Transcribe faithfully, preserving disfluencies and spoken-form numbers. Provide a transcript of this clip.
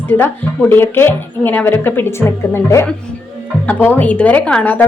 ഇതാ മുടിയൊക്കെ ഇങ്ങനെ അവരൊക്കെ പിടിച്ച് നിൽക്കുന്നുണ്ട്. അപ്പോൾ ഇതുവരെ കാണാത്ത.